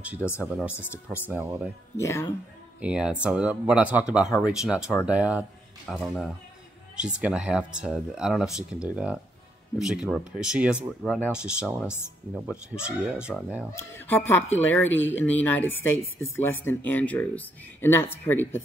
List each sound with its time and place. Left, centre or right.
0.2 s speech: centre
0.9 s speech: centre
2.0 s speech: centre
2.8 s speech: centre
13.7 s speech: centre
14.9 s speech: left
15.1 s speech: centre